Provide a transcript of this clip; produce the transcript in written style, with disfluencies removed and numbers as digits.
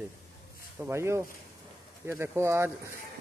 तो भाइयों ये देखो आज।